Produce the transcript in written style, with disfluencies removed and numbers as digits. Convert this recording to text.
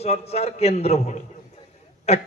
চর্চার কেন্দ্রভূমি।